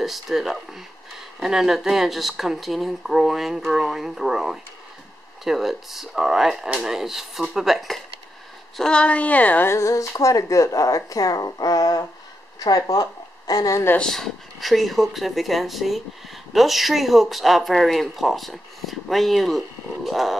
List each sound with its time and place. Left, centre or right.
0.0 s speech: centre
8.7 s a woman's voice: centre
9.7 s a woman's voice: left
14.0 s speech: centre